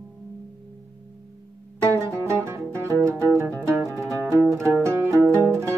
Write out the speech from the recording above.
(no speech)